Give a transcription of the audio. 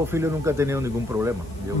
Filio nunca ha tenido ningún problema. Yo